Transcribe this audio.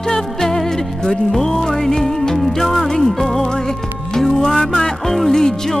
Of bed. Good morning, darling boy. You are my only joy.